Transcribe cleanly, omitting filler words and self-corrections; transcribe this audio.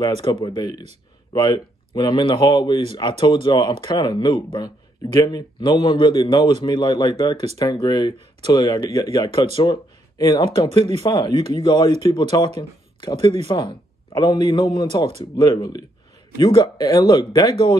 Last couple of days, right? When I'm in the hallways, I told y'all I'm kind of new, bro. You get me? No one really knows me like that because 10th grade, I told you I got cut short, and I'm completely fine. You got all these people talking, completely fine. I don't need no one to talk to, literally. You got, and look, that goes.